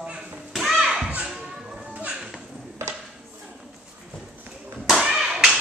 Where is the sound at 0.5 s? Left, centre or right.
Centre.